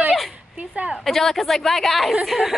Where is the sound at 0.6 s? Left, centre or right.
Right.